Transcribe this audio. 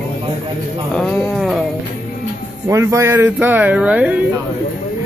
One bite at a time, right?